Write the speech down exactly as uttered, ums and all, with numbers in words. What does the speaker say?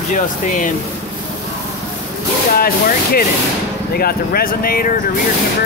Just in. These guys weren't kidding. They got the resonator, the rear converter.